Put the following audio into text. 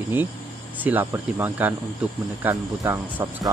Ini, sila pertimbangkan untuk menekan butang subscribe.